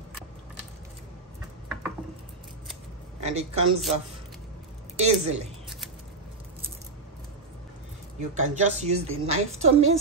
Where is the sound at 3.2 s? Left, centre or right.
Centre.